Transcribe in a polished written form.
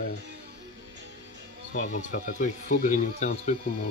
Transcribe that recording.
Avant de se faire tatouer, il faut grignoter un truc ou manger.